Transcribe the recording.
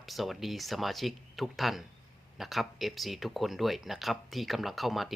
สวัสดีสมาชิกทุกท่าน นะครับ FC ทุกคนด้วยนะครับที่กำลังเข้ามาติด